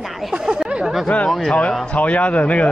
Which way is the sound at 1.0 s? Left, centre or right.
Left.